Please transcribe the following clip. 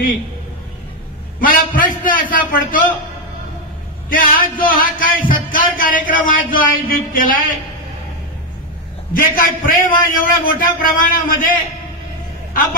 मला प्रश्न असा पडतो की आज जो हा काय सत्कार कार्यक्रम आज जो आयोजित केलाय, जे काय प्रेम आज एवढ्या मोठ्या प्रमाणामध्ये. आपण.